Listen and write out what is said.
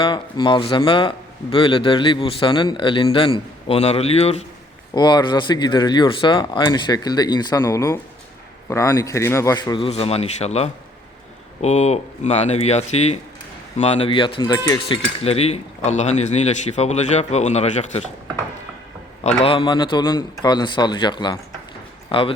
Malzeme böyle değerli bir ustanın elinden onarılıyor, o arızası gideriliyorsa aynı şekilde insanoğlu Kur'an-ı Kerim'e başvurduğu zaman inşallah o maneviyatındaki eksiklikleri Allah'ın izniyle şifa bulacak ve onaracaktır. Allah'a emanet olun, kalın sağlıcakla. Abi.